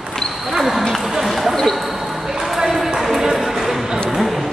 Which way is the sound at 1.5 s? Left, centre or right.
Centre.